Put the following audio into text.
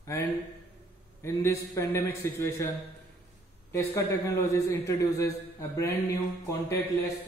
And in this pandemic situation, Tesca Technologies introduces a brand new contactless